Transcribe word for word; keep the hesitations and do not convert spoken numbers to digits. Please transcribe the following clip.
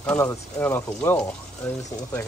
I don't know if it's, I don't know if it will. It doesn't look like.